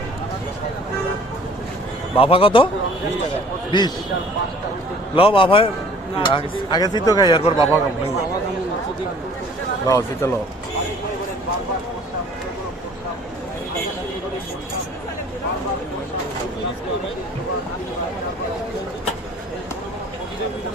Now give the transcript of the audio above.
বাফা কত? 20। ল বাফা, আগে চিতো খাই, এরপর বাফা খাবো। ল চিতো ল।